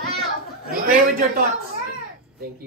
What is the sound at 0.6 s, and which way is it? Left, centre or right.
Speech, right.